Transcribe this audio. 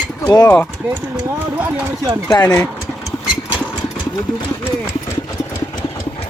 Wow. Dua ni Malaysia ni. Dah ni.